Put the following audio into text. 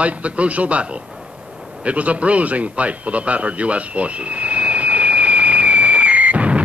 Fight the crucial battle. It was a bruising fight for the battered U.S. forces.